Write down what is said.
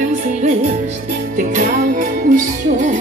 Zâmbești, te caut ușor.